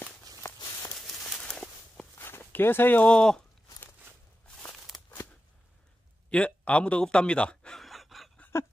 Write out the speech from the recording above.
계세요. 예, 아무도 없답니다.